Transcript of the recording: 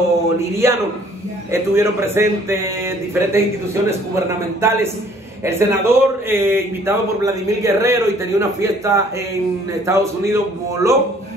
Liriano. Estuvieron presentes diferentes instituciones gubernamentales. El senador, invitado por Vladimir Guerrero y tenía una fiesta en Estados Unidos, voló.